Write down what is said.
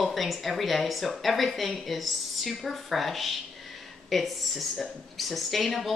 Things every day, so everything is super fresh. It's sustainable.